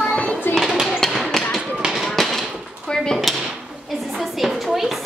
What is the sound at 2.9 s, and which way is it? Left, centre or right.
Drawer open or close, centre.